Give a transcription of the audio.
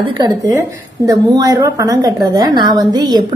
அதுக்கடுத்து இந்த 3000 ரூபாய் பணம் கட்டுறத நான் வந்து எப்படி